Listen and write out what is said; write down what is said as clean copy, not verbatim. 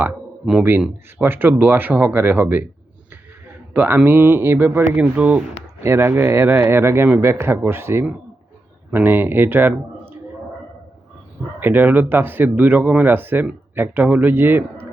মুবিন, স্পষ্ট দোয়া সহকারে হবে। তো আমি এ ব্যাপারে কিন্তু এর আগে আমি ব্যাখ্যা করছি। মানে এটা হলো তাফসির দুই রকমের আছে। একটা হলো যে